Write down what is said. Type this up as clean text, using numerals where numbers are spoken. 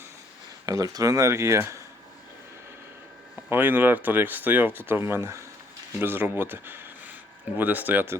Електроенергія. А інвертор як стояв тут в мене без роботи, буде стояти.